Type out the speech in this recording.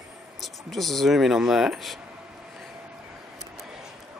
So if I just zoom in on that.